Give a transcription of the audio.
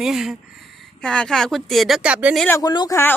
เนี่ย ค่ะค่ะคุณเตี๋ยเดี๋ยวกลับเดี๋ยวนี้แหละคุณลูกค้า